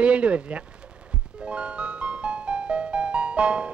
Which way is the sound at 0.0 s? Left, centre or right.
Right.